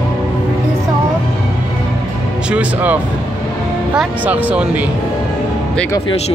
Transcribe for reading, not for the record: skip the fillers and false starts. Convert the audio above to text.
You saw? Shoes off. What? Socks only. Take off your shoes.